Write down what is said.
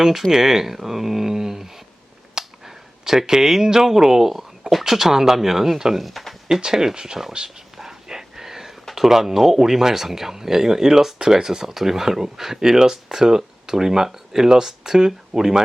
중에 제 개인적으로 꼭 추천한다면 저는 이 책을 추천하고 싶습니다. 예. 두란노 우리말 성경. 예, 이건 일러스트가 있어서 일러스트 우리말.